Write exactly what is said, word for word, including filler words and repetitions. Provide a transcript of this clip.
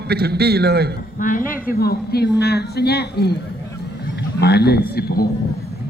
ไปถึงบี้เลย หมายเลขสิบหกทีมงานสยะอีก หมายเลข สิบหก